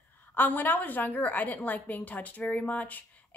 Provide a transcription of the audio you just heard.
When I was younger, I didn't like being touched very much.